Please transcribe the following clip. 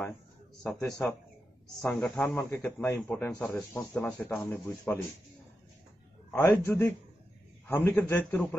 साथे साथ संगठन मन के कितना इम्पोर्टेंस और रिस्पॉन्स देना सेटा हमने बुझ पाली। आज যদি हमनी के जात के ऊपर।